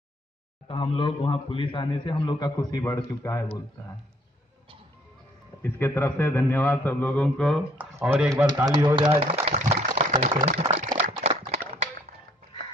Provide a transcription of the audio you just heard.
तो हम लोग वहाँ पुलिस आने से हम लोग का खुशी बढ़ चुका है, बोलता है। इसके तरफ से धन्यवाद सब लोगों को, और एक बार ताली हो जाए।